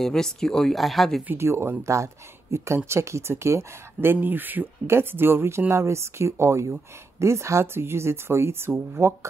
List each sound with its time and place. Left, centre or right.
0.0 s speech: centre
1.2 s speech: right